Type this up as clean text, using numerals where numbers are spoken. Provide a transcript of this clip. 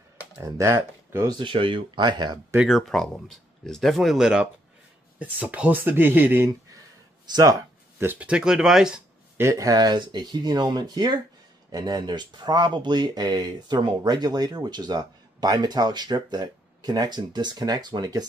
And that goes to show you I have bigger problems. It is definitely lit up. It's supposed to be heating. So this particular device, it has a heating element here, and then there's probably a thermal regulator, which is a bimetallic strip that connects and disconnects when it gets